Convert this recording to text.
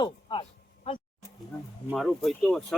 હા. મારો ભાઈ તો.